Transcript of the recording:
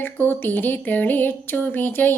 തിരി തെളിച്ചു വിജയ.